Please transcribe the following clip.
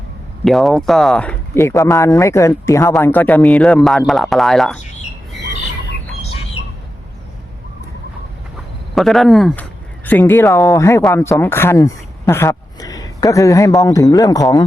เดี๋ยวก็อีกประมาณไม่เกิน4-5 วันก็จะมีเริ่มบานประหละประลายละ เพราะฉะนั้นสิ่งที่เราให้ความสำคัญนะครับ ก็คือให้มองถึงเรื่องของ